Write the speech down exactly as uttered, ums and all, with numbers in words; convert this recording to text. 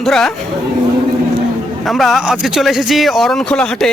বন্ধুরা, আমরা আজকে চলে এসেছি অরণখোলা হাটে।